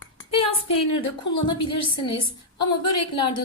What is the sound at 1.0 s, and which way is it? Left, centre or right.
Speech, centre.